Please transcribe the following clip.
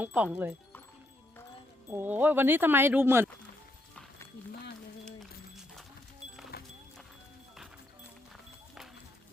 ป่องเลย โอ้ยวันนี้ทำไมดูเหมือน อิ่มมากเลย